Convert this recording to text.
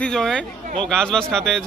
जो है वो घास वास खाते हैं।